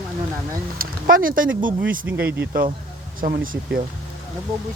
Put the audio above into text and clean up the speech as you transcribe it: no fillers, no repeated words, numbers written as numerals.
Ano namin. Paano yun tayo, nagbubuwis din kayo dito sa munisipyo? Nagbubuwis.